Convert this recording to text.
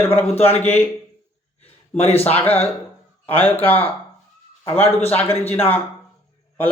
ప్రభుత్వానికి మరి ఆ యొక్క అవార్డుకు సహకరించిన.